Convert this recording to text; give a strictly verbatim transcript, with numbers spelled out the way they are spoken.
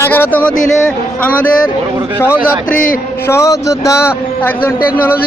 এগারোতম দিনে আমাদের সহযাত্রী সহযোদ্ধা একজন টেকনোলজি।